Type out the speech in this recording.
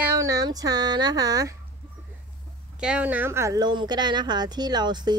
ก้วน้ำชานะคะ แก้วน้ำอัดลมก็ได้นะคะ ที่เราซื้อ